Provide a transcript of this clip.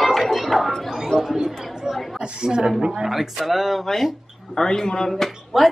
Alaikum salam. Hi. How are you, Murad? What?